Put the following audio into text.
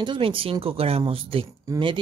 225 gramos de media.